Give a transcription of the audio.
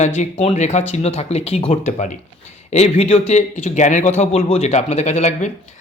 যে কোন রেখা চিহ্ন থাকলে কি ঘটতে পারে। এই ভিডিওতে কিছু জ্ঞানের কথাও বলবো যেটা আপনাদের কাজে লাগবে।